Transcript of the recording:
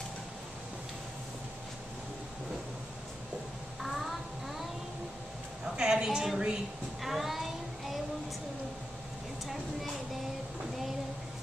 Okay, I need you to read. I'm able to interpret data.